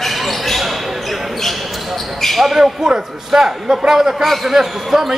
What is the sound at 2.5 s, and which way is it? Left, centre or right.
Speech, centre.